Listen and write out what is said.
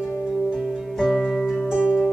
(no speech)